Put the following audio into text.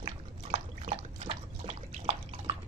(no speech)